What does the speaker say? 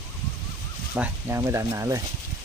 ไปย่างไปด้านหน้าเลย